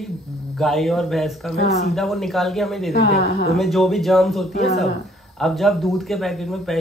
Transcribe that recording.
गाय और भैंस का मिल्क सीधा वो निकाल के हमें दे देते हैं, उनमें जो भी जर्म्स होती है सब। अब जब दूध के पैकेट में।